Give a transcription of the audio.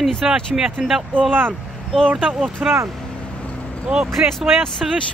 İcra hakimiyyətində olan, orada oturan, o kresloya.